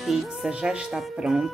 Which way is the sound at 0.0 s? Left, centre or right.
Centre.